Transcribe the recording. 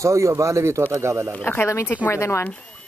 ሰውየው ባለቤቷ ጠጋ በላ። Okay, let me take more than one.